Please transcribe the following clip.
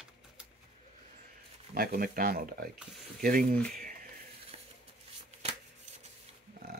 Michael McDonald, I keep forgetting.